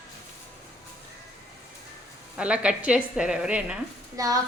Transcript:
అలా కట్ చేస్తారు ఎవరైనా?